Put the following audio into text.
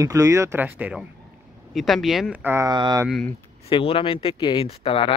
Incluido trastero. Y también seguramente que instalará.